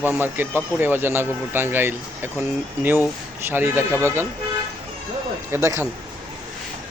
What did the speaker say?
Market, Pakuria বাজার, নাগরপুর, টাঙ্গাইল। এখন new sari দেখাবো, এখন দেখান।